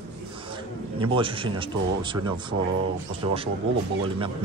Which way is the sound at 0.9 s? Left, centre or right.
Centre.